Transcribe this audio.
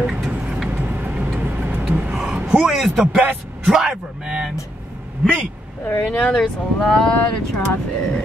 Who is the best driver, man? Me. Right now there's a lot of traffic.